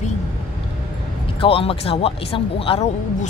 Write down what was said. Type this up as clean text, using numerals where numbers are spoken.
Ikaw ang magsawa, isang buong araw uubos.